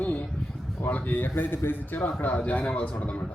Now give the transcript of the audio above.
వాళ్ళకి ఎక్కడైతే ప్లేస్ ఇచ్చారో అక్కడ జాయిన్ అవ్వాల్సి ఉంటుంది అన్నమాట.